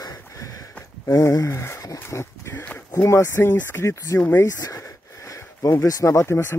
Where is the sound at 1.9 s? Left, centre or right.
Left.